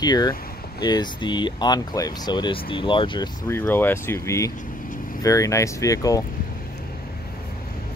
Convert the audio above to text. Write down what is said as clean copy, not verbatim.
Here is the Enclave, so it is the larger 3-row SUV. Very nice vehicle.